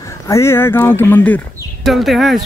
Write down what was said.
ये है गांव के मंदिर। चलते हैं।